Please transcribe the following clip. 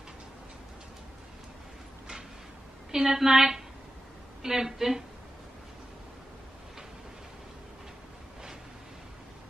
Peanut, nej. Glem det.